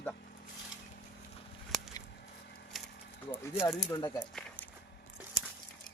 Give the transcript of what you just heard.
ఇగో ఇది అడవి దొండకాయ.